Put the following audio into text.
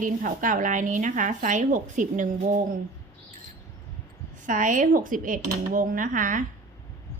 ดินเผาเก่าลายนี้นะคะ ไซส์61วง ไซส์61 1วงนะคะ